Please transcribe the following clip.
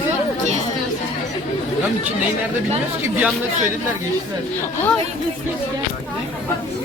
Lan ki neyi nerede bilmiyoruz ki, bir anda söylediler geçtiler. Hayır.